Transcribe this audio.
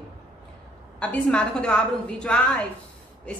Abismada quando eu abro um vídeo, ai, esse